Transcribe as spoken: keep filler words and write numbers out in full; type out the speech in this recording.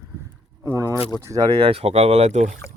মনে মনে করছি যে আরে সকালবেলায় তো।